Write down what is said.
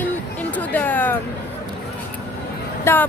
Into the